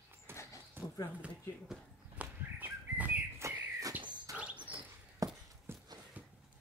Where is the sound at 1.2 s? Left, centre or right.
Centre.